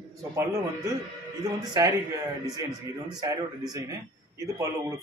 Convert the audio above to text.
So பல்லு வந்து இது வந்து சாரீ டிசைன்ஸுங்க. இது வந்து சாரியோட டிசைனு. இது பல்லு உங்களுக்கு.